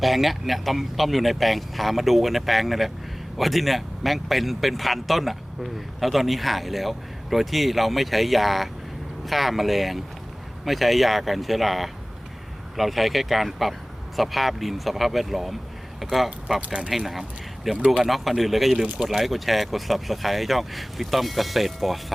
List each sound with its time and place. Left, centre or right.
0.0 s speech: centre
16.6 s speech: right
18.0 s speech: centre